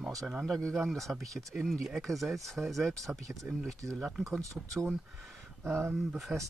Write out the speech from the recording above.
Auseinandergegangen. Das habe ich jetzt innen, die Ecke selbst habe ich jetzt innen durch diese Lattenkonstruktion befestigt.